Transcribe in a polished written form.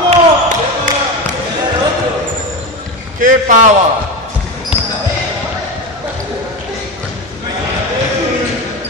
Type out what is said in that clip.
Che power!